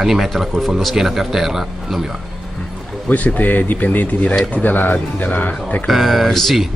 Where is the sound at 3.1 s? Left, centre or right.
Left.